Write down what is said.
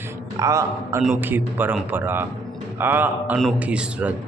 આ અનોખી પરંપરા, આ અનોખી શ્રદ્ધા.